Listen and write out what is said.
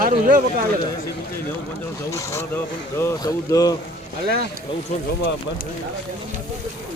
સારું છે બકા. 80, 85, 90, 95, 14, 5, 10, 10, 14, 10, 1400.